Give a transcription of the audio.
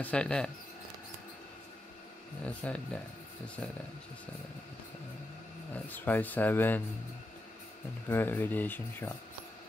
Just like that. Just like that. Just like that. Just like that. That's 5-7 infrared radiation shot.